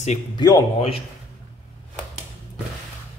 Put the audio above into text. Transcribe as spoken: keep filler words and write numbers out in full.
Seco biológico.